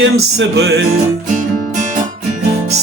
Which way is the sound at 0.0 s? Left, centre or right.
Right.